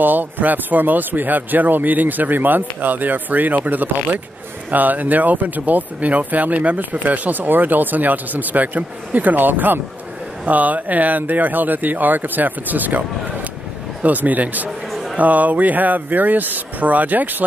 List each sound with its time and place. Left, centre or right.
0.0 s speech: right
14.9 s music: centre
15.1 s speech: right